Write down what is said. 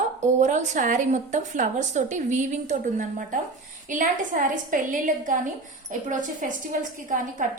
Overall sari మొత్తం flowers తోటి weaving తోటి ఉందన్నమాట. ఇలాంటి శారీస్ పెళ్ళిళ్ళకి కానీ ఇప్పుడు వచ్చే ఫెస్టివల్స్కి కానీ.